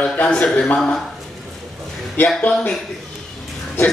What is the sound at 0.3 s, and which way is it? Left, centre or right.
Speech, centre.